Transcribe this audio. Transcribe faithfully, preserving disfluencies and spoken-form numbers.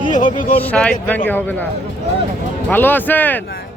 ষাট ভেঙে হবে না। ভালো আছেন?